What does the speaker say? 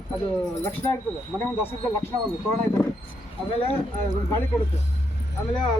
ಅದು ಲಕ್ಷಣ ಇರ್ತದೆ. ಮನೆ ಒಂದು ಹಸಿರದ ಲಕ್ಷಣ ಒಂದು ತೋರಣ ಇರ್ತದೆ. ಆಮೇಲೆ ಒಂದು ಗಾಳಿ ಕೊಡುತ್ತೆ. ಆಮೇಲೆ.